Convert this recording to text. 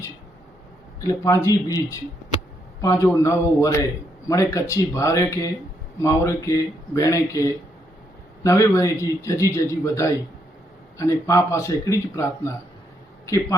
એટલે પાંજી બીજ, પાંજો નવો વરે, મળે કચ્છી ભારે કે માવરે કે ભેણે કે નવે વરે જી જજી જજી વધાઈ. અને પા પાસે એકડી જ પ્રાર્થના કે.